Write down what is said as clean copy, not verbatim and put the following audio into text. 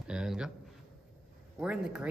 And go. We're in the great.